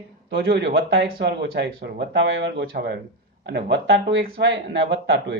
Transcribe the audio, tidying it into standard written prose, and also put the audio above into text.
તો જોજો, વત્તા એક્સ વર્ગ ઓછા એક્સ વર્ગ, વત્તા વાય વર્ગ ઓછા વાય વર્ગ, અને વત્તા 2xy અને વત્તા ટુ.